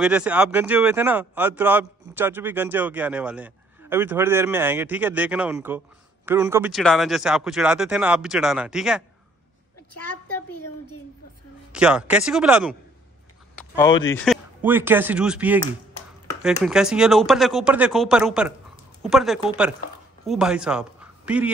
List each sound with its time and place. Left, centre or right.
0.0 s speech: centre
10.5 s speech: left
11.7 s speech: centre
13.6 s speech: centre
14.2 s a man's voice: centre